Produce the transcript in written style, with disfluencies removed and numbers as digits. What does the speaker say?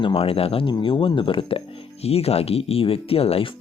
ಮಾಡಿದಾಗ ನಿಮಗೆ 1 ಬರುತ್ತೆ. ಹೀಗಾಗಿ ಈ ವ್ಯಕ್ತಿಯ ಲೈಫ್.